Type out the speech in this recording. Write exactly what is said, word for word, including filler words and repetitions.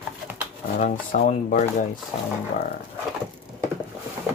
Parang soundbar guys, soundbar.